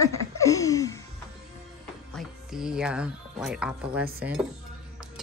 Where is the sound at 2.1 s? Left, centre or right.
Centre.